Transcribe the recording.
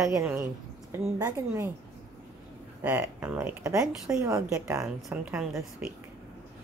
Bugging me. It's been bugging me. But I'm like, eventually it'll get done sometime this week.